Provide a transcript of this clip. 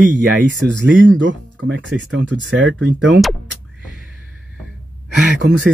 E aí, seus lindos, como é que vocês estão? Tudo certo? Então, como vocês